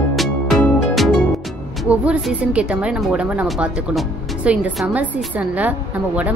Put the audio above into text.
ஒவ்வொரு சீசனுக்கு ஏற்ற மாதிரி நம்ம உடம்ப நம்ம பார்த்துக்கணும். ஸோ இந்த சம்மர் சீசனில் நம்ம உடம்பு